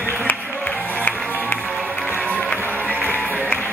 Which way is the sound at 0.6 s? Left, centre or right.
Left.